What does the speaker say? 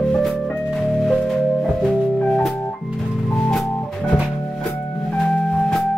(no speech)